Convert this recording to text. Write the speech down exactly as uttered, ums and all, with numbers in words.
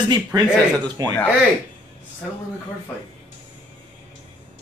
Disney princess Hey. at this point. Nah. Hey, settle in a card fight.